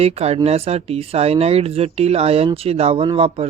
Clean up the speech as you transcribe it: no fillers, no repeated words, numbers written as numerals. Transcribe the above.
काढण्यासाठी सायनाइड जटिल आयनचे द्रावण वापरतात.